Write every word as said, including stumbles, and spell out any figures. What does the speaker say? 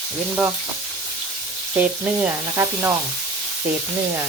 เห็นบ่ เศษเนื้อนะคะ พี่น้อง เศษเนื้อ